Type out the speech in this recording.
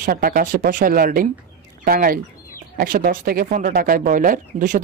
7 টাকা 80 পয়সায় লাল ডিম। টাঙ্গাইল 110 থেকে 15 টাকায় ব্রয়লার, 200।